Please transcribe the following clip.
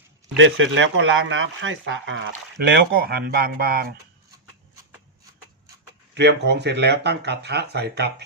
เด็ดเสร็จแล้วก็ล้างน้ำให้สะอาด แล้วก็หั่นบางๆ เตรียมของเสร็จแล้วตั้งกระทะใส่กระ